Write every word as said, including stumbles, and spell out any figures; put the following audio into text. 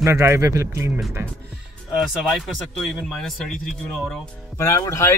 अपना ड्राइव फिर क्लीन मिलता है। सर्वाइव कर सकते हो even minus thirty three क्यों ना हो रहा हो, पर I would.